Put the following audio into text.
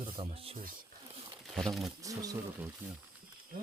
들어다 치워. 바닥만 썰어도 어디냐.